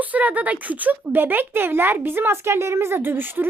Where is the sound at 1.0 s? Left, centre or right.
Right.